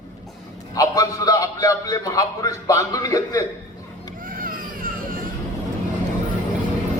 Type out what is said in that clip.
आपण सुद्धा आपले आपले महापुरुष बांधून घेतले.